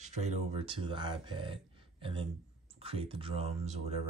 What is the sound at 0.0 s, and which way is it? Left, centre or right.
Speech, right.